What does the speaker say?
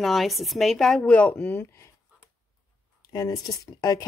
Nice. It's made by Wilton, and it's just a